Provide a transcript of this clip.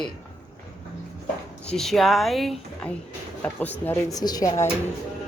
Si Shai, ay, tapos na rin si Shai.